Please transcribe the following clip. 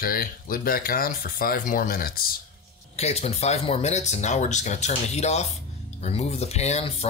Okay, lid back on for 5 more minutes. Okay, it's been 5 more minutes, and now we're just going to turn the heat off, remove the pan from